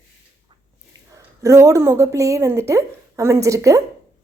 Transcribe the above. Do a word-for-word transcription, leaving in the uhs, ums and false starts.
Road முகப்புலேயே வந்துட்டு அமைஞ்சிருக்கு.